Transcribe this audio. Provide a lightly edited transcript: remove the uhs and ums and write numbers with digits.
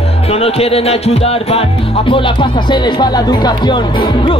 No nos quieren ayudar, van a por la pasta, se les va la educación.